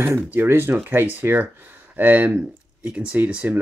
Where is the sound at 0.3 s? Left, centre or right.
Right.